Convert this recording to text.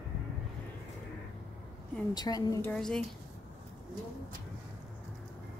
In Trenton, New Jersey.